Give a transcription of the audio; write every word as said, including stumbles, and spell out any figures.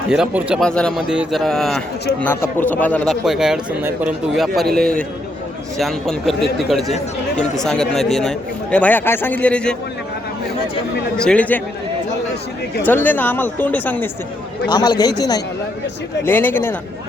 हिरापूरच्या बाजारामध्ये जरा नाथापूरचा बाजार दाखवाय काय अडचण नाही, परंतु व्यापारी लय शानपण करते तिकडचे, किमती सांगत नाहीत, हे नाही. ए भैया, काय सांगितले रे जे शेळीचे? चलले ना, आम्हाला तोंडी सांगतेस ते, आम्हाला घ्यायची नाही, लेणे की नाही ना.